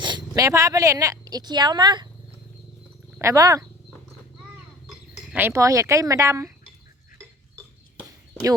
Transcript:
แม่พาไปเล่นนะ อีเขียวมา ไปบ่ ให้พ่อเฮ็ดกับอีแม่ดำ อยู่